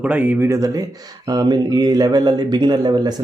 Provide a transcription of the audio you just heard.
ಕೂಡ ಈ ವಿಡಿಯೋದಲ್ಲಿ, I mean ಈ ಲೆವೆಲಲ್ಲಿ, beginner level lesson.